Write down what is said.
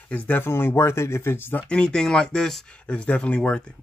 It's definitely worth it. If it's anything like this, it's definitely worth it.